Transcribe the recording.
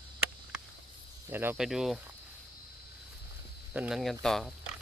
เดี๋ยวเราไปดู ต้นนั้นกันต่อครับ